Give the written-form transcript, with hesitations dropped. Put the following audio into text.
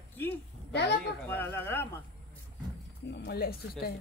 Aquí, para la grama. No moleste usted.